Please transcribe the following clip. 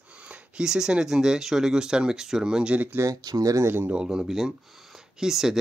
Hisse senedinde şöyle göstermek istiyorum. Öncelikle kimlerin elinde olduğunu bilin. Hissede